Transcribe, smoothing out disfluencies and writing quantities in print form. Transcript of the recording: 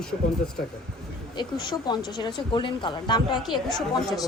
2150 টাকা। 2150, এটা হচ্ছে গোল্ডেন কালার, দামটা কি 2150।